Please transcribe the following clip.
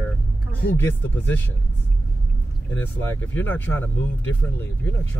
Who gets the positions. And it's like, if you're not trying to move differently, if you're not trying